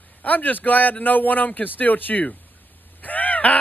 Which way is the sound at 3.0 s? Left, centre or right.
Left.